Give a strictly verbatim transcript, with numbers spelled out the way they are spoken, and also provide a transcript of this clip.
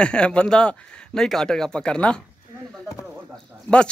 بندہ نہیں گھٹ آپاں کرنا۔ بس۔